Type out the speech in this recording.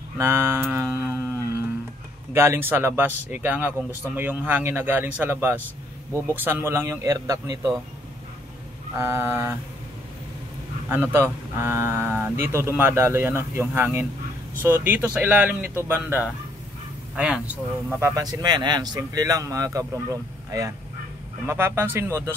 Ng galing sa labas. Ika nga, kung gusto mo yung hangin na galing sa labas, bubuksan mo lang yung air duct nito. Ano to? Dito dumadaloy ano, yung hangin. So dito sa ilalim nito banda, ayan, so mapapansin mo yan, ayan, simple lang mga kabrombrom. Ayan. Kung mapapansin mo doon